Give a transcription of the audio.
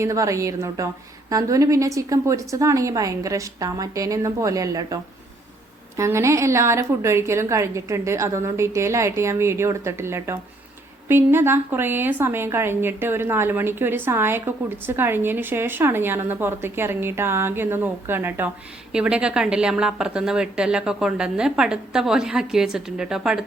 എന്ന് പറയുമായിരുന്നു കേട്ടോ. നന്ദുവിന് പിന്നെ ചിക്കൻ പൊരിച്ചതാണെങ്കിൽ ഭയങ്കര ഇഷ്ടമാണ്, മറ്റേനൊന്നും പോലെയല്ല കേട്ടോ. അങ്ങനെ എല്ലാവരും ഫുഡ് കഴിക്കലും കഴിഞ്ഞിട്ടുണ്ട്. അതൊന്നും ഡീറ്റെയിൽ ആയിട്ട് ഞാൻ വീഡിയോ എടുത്തിട്ടില്ല കേട്ടോ. പിന്നെ ദാ കുറേ സമയം കഴിഞ്ഞിട്ട് ഒരു 4 മണിക്ക് ഒരു ചായയൊക്കെ കുടിച്ച് കഴിഞ്ഞതിന് ശേഷമാണ് ഞാനൊന്ന് പുറത്തേക്ക് ഇറങ്ങിയിട്ട് ആകെ ഒന്ന് നോക്കുകയാണ് കേട്ടോ. ഇവിടെയൊക്കെ കണ്ടില്ലേ, നമ്മൾ അപ്പുറത്തുനിന്ന് വെട്ടെല്ലൊക്കെ കൊണ്ടുവന്ന് പടുത്ത പോലെ ആക്കി വെച്ചിട്ടുണ്ട് കേട്ടോ. പടുത്ത.